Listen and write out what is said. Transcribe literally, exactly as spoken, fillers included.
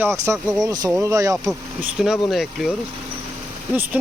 Aksaklık olursa onu da yapıp üstüne bunu ekliyoruz. Üstüne